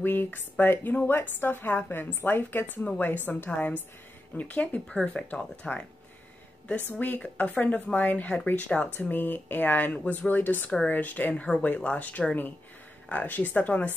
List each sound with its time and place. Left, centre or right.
0.0 s speech: left
6.9 s speech: left